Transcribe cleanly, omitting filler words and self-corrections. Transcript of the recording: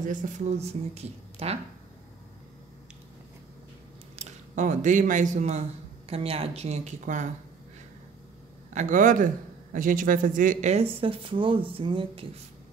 Fazer essa florzinha aqui, tá? Ó, dei mais uma caminhadinha aqui com a... Agora, a gente vai fazer essa florzinha aqui.